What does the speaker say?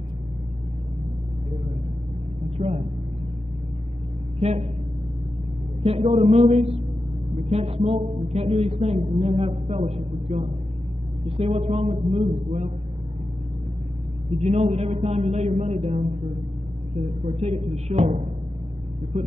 That's right. Can't go to movies, we can't smoke, we can't do these things and then have fellowship with God. You say, what's wrong with the movies? Well, did you know that every time you lay your money down for a ticket to the show, you're putting